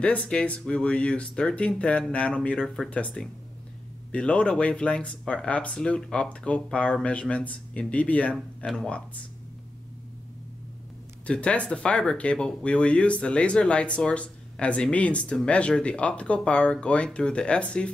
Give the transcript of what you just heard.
In this case, we will use 1310 nanometer for testing. Below the wavelengths are absolute optical power measurements in dBm and watts. To test the fiber cable, we will use the laser light source as a means to measure the optical power going through the FC.